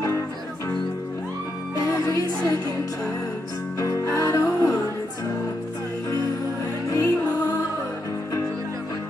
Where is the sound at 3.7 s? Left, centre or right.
Left.